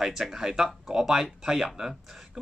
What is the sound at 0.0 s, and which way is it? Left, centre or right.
Speech, centre.